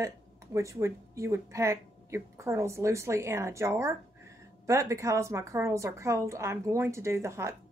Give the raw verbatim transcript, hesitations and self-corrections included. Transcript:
Which would you would pack your kernels loosely in a jar. But because my kernels are cold, I'm going to do the hot.